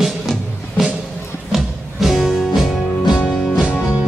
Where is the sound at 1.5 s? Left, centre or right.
Centre.